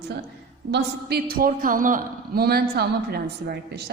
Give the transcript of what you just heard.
Basit bir tork alma, moment alma prensibi arkadaşlar.